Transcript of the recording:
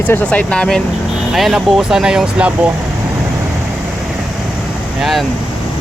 Sir, sa site namin. Ayan, nabuhusan na yung slab oh. Ayan.